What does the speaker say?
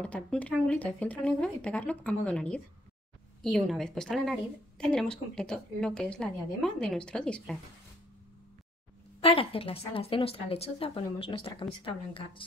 Cortar un triangulito de centro negro y pegarlo a modo nariz. Y una vez puesta la nariz, tendremos completo lo que es la diadema de nuestro disfraz. Para hacer las alas de nuestra lechuza ponemos nuestra camiseta blanca.